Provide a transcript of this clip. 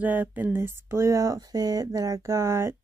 Up in this blue outfit that I got.